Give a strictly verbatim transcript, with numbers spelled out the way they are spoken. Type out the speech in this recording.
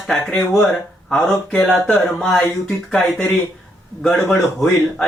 ठाकरेवर आरोप केला तर महायुतीत काहीतरी गडबड होईल.